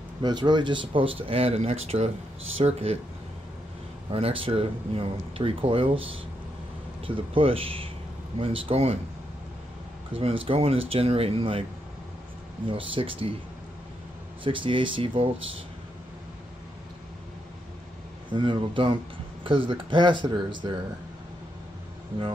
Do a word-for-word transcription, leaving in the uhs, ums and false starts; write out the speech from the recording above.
But it's really just supposed to add an extra circuit or an extra, you know, three coils to the push when it's going. Because when it's going, it's generating like, you know, sixty, sixty A C volts, and it'll dump because the capacitor is there, you know.